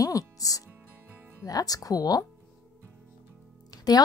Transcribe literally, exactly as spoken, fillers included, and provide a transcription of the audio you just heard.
Paints. That's cool. They